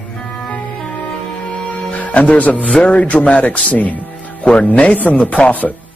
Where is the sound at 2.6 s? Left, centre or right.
Left.